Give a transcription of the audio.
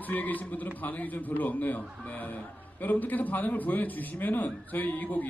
뒤에 계신 분들은 반응이 좀 별로 없네요. 네. 여러분들께서 반응을 보여주시면은 저희 이 곡이.